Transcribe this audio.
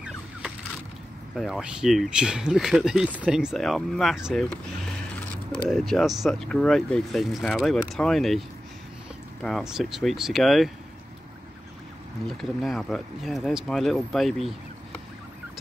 They are huge. Look at these things, they are massive. They're just such great big things now. They were tiny about 6 weeks ago, and look at them now. But yeah, there's my little baby.